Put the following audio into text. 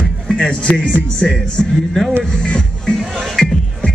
As Jay-Z says. You know it.